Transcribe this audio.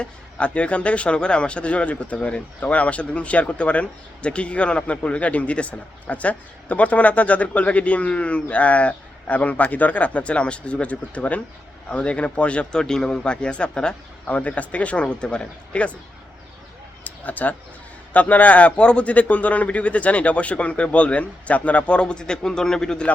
আপনি ওইখান থেকে সংগ্রহ করে আমার সাথে যোগাযোগ করতে পারেন, তখন আমার সাথে একদম শেয়ার করতে পারেন যে কী কী কারণে আপনার কোয়েল পাখিরা ডিম দিতেছে না। আচ্ছা, তো বর্তমানে আপনার যাদের কোয়েল পাখি ডিম এবং পাখি দরকার, আপনার চাইলে আমার সাথে যোগাযোগ করতে পারেন। আমাদের এখানে পর্যাপ্ত ডিম এবং পাখি আছে, আপনারা আমাদের কাছ থেকে সংগ্রহ করতে পারেন, ঠিক আছে। আচ্ছা, তো আপনারা পরবর্তীতে কোন ধরনের ভিডিও পেতে চান এটা অবশ্যই কমেন্ট করে বলবেন যে আপনারা পরবর্তীতে কোন ধরনের ভিডিও দিলে।